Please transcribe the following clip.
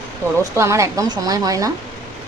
তো রোজ তো আমার একদম সময় হয় না।